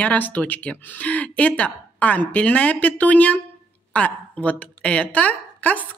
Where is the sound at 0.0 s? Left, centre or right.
Left.